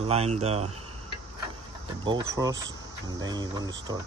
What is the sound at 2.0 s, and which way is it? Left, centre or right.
Speech, centre.